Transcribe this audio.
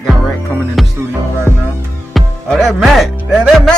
Got Rack coming in the studio right now. Oh, that Matt. That Matt.